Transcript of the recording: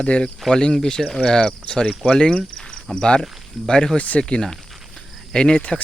Calling বিষয়, sorry, calling বার বাইর হচ্ছে কিনা, এই নিয়ে থাকছে।